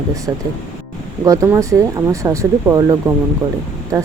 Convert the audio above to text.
সাথে। গত মাসে আমার শাশুড়ি পরলোক গমন করে। তার।